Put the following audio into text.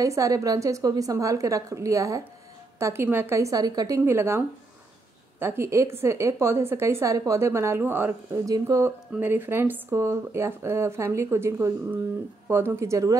कई सारे ब्रांचेज को भी संभाल के रख लिया है ताकि मैं कई सारी कटिंग भी लगाऊं, ताकि एक से एक पौधे से कई सारे पौधे बना लूं और जिनको मेरी फ्रेंड्स को या फैमिली को जिनको पौधों की ज़रूरत।